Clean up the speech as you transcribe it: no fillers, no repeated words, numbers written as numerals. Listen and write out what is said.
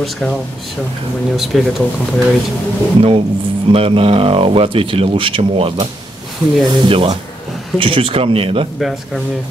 Сказал, все, как бы не успели толком поговорить. Ну, наверное, вы ответили лучше, чем у вас, да? Не. Дела. Чуть-чуть скромнее, да? Да, скромнее.